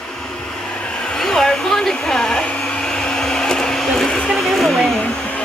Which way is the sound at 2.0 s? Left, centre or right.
Centre.